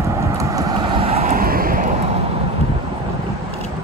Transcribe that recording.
(no speech)